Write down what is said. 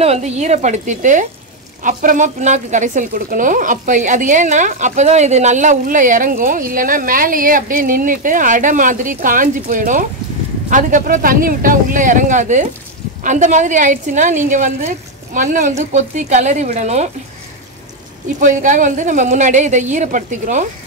வந்து ஈரப்படுத்திட்டு அப்புறமா புண்ணாக்கு கரைசல் கொடுக்கணும். அப்போ அது ஏன்னா அப்போ தான் இது நல்லா உள்ளே இறங்கும். இல்லைன்னா மேலேயே அப்படியே நின்றுட்டு அடை மாதிரி காஞ்சி போயிடும். அதுக்கப்புறம் தண்ணி விட்டால் உள்ளே இறங்காது. அந்த மாதிரி ஆயிடுச்சுன்னா நீங்கள் வந்து மண்ணை வந்து கொத்தி கலரி விடணும். இப்போ இதுக்காக வந்து நம்ம முன்னாடியே இதை ஈரப்படுத்திக்கிறோம்.